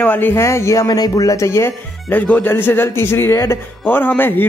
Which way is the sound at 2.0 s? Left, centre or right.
Left.